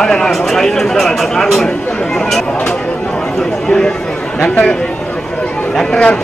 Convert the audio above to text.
Doctor గారు.